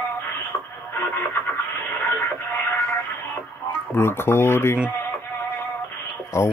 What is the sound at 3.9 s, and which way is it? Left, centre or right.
Speech, left.